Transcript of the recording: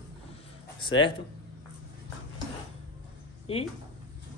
Certo? E